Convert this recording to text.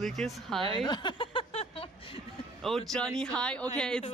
Lucas, hi. Oh, Johnny, hi. Okay, it's